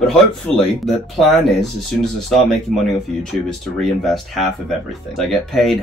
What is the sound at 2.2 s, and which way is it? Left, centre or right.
Speech, centre.